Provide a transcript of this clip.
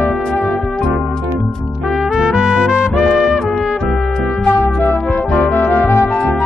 (no speech)